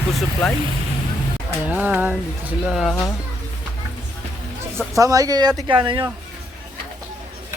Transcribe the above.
Supply. Ayan, dito sila. Sama kayo Ate Kana nyo.